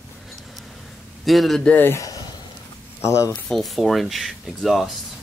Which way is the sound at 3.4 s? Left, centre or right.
Centre.